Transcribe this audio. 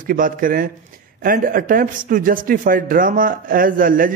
की बात करें, and attempts to justify drama as a।